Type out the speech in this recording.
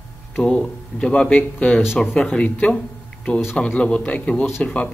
तो जब आप एक सॉफ्टवेयर ख़रीदते हो तो इसका मतलब होता है कि वो सिर्फ आप